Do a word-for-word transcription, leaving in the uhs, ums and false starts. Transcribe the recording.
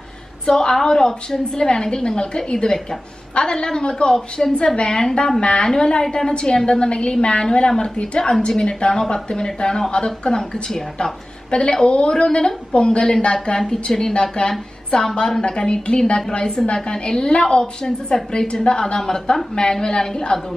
So ആ ഒരു ഓപ്ഷൻസിൽ വേണമെങ്കിൽ നിങ്ങൾക്ക് ഇത് വെക്കാം. അതല്ല നിങ്ങൾക്ക് ഓപ്ഷൻസ് വേണ്ട, മാനുവൽ ആയിട്ടാണ് ചെയ്യേണ്ടതെന്നുണ്ടെങ്കിൽ ഈ മാനുവൽ അമർത്തിയിട്ട് അഞ്ച് മിനിറ്റ് ആണോ പത്ത് മിനിറ്റ് ആണോ അതൊക്കെ നമുക്ക് ചെയ്യാം കേട്ടോ. അപ്പൊ ഇതിലെ ഓരോന്നിനും പൊങ്കൽ ഉണ്ടാക്കാൻ, കിച്ചടി ഉണ്ടാക്കാൻ, സാമ്പാർ ഉണ്ടാക്കാൻ, ഇഡ്ഡലി ഉണ്ടാക്കാൻ, റൈസ് ഉണ്ടാക്കാൻ എല്ലാ ഓപ്ഷൻസ് സെപ്പറേറ്റ് ഉണ്ട്. അത് അമർത്താം. മാനുവൽ ആണെങ്കിൽ അതും.